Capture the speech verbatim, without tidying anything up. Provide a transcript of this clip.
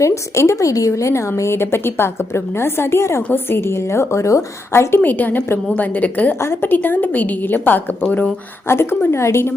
Friends, இந்த வீடியோவில் நாம் இதை பற்றி பார்க்க போகிறோம்னா, சத்யா ராகவ் சீரியலில் ஒரு அல்டிமேட்டான ப்ரொமோ வந்திருக்கு. அதை பற்றி தான் இந்த வீடியோவில் பார்க்க போகிறோம். அதுக்கு முன்னாடி நம்ம